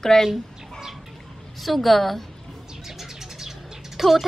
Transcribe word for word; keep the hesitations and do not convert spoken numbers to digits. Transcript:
Gram, sugar two.